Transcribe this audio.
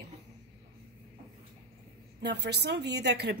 Now, for some of you, that could have